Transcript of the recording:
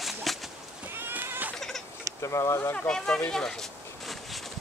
Sitten mä laitan kohta villaset.